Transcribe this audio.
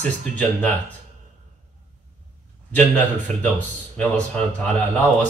Access to Jannat, Jannatul Firdaus. May Allah subhanahu wa ta'ala allow us.